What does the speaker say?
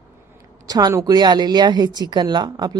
छान उकळी आलेली आहे चिकनला. आपलं.